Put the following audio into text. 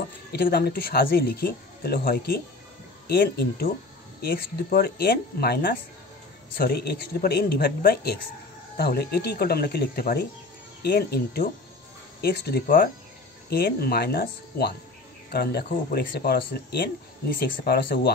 এটাকে যদি আমরা একটু সাজিয়ে লিখি তাহলে হয় কি n into x to the power n minus, sorry, x to the power n divide by x। তাহলে এটি ইকুয়াল আমরা কি লিখতে পারি? N into x to the power n minus one, কারণ দেখো উপরে এক্সের পাওয়ার আছে এন, নিচে এক্সের পাওয়ার আছে ওয়ান।